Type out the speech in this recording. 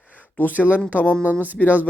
Dosyaların tamamlanması biraz